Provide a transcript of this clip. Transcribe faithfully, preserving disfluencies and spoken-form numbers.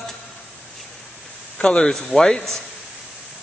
Color is white.